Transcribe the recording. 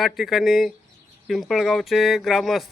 या ठिकाणी पिंपळगावचे ग्रामस्थ.